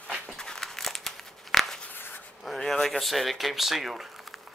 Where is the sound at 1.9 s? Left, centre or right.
Left.